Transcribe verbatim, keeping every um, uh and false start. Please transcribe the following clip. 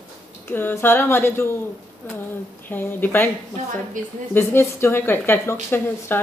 सारा हमारे जो है डिपेंड बिजनेस जो है कैटलॉग से है स्टार्ट।